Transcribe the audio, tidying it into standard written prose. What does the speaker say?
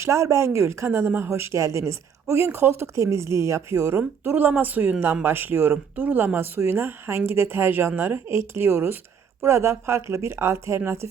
Ben Gül, kanalıma hoş geldiniz. Bugün koltuk temizliği yapıyorum. Durulama suyundan başlıyorum. Durulama suyuna hangi deterjanları ekliyoruz? Burada farklı bir alternatif.